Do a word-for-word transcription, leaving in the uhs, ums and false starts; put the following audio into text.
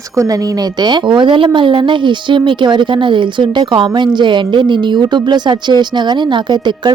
తెలుసుకున్నా నేనైతే. ఓదెల మల్లన్న హిస్టరీ మీకు ఎవరికైనా తెలుసుంటే కామెంట్ చేయండి. నేను యూట్యూబ్ లో సెర్చ్ చేసినా గానీ నాకైతే ఎక్కడ.